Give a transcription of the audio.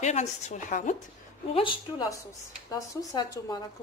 غنستفوا الحامض وغنشدو la sauce. La sauce هانتوما راكم.